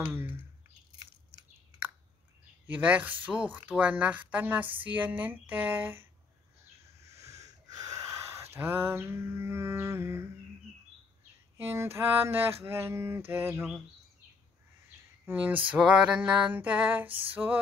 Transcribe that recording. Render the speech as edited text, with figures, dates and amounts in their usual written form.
Ivech suchtu anachtanasienente. Tam in tam nechventeno. Nin sorenante.